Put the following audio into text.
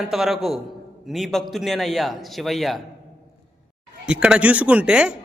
అంతవరకు నీ భక్తుడినేనయ్యా శివయ్య. ఇక్కడ చూసుకుంటే.